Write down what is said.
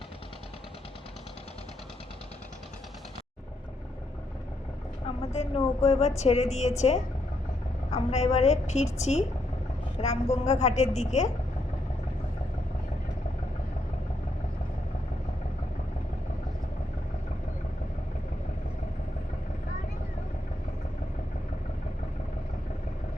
আমাদের নৌকো এবার ছেড়ে দিয়েছে, আমরা এবারে ফিরছি রামগঙ্গা ঘাটের দিকে।